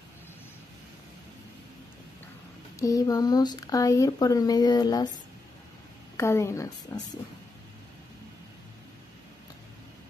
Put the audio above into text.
Y vamos a ir por el medio de las cadenas, así.